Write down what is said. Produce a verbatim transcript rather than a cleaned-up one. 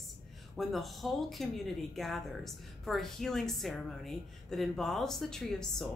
When the whole community gathers for a healing ceremony that involves the Tree of Soul.